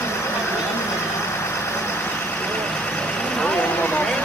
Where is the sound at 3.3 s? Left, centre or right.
Centre.